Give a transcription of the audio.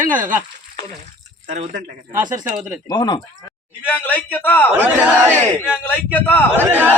ఏం కదా రా. సరే వద్దంటే. సరే సరే వదిలేదు. మోహనం. దివ్యాంగుల ఐక్యత, దివ్యాంగుల ఐక్యత.